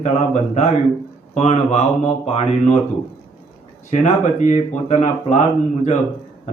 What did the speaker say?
તળાવ બંધાવ્યું, પણ વાવમાં પાણી નહોતું. સેનાપતિએ પોતાના પ્લાન મુજબ.